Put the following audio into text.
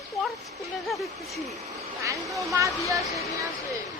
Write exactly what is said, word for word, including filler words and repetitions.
পর স্কুলে যাচ্ছি। আমি তো মা দিয়ে আসে, নিয়ে আসে।